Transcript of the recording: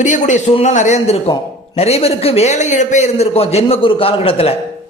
பிரியக்கூடிய சூழ்நிலை நிறைய இருந்திருக்கும். நிறைய பேருக்கு வேலை இழப்பே இருந்திருக்கும் ஜென்மகுரு காலகட்டத்தில்.